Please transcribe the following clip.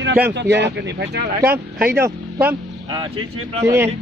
Come, yeah. 跟你拍照来。 Come, hai đâu? Come. 啊，去去， Sini.